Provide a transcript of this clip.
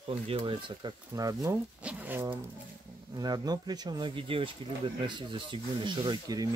Он делается как на одно плечо. Многие девочки любят носить. Застегнули широкий ремень.